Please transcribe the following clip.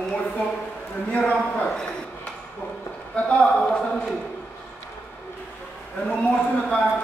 Mwomwohdiso me mie rahn pwukat, padahk oh koasoandi en mwomwohdiso me pahn